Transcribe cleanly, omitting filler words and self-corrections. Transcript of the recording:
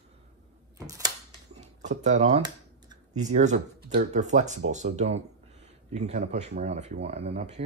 Clip that on. These ears are, they're flexible, so don't, you can kind of push them around if you want. And then up here,